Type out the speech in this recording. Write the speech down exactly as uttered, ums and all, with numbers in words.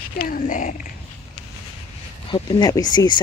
Down there. Hoping that we see some.